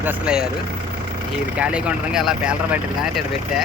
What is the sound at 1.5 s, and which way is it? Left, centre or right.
Speech, centre.